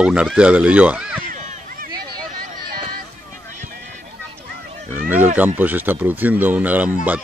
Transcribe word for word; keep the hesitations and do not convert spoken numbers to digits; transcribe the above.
Lagunartea de Leioa. En el medio del campo se está produciendo una gran batalla.